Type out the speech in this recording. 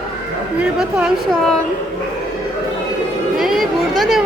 Merhaba tavşan. Burada ne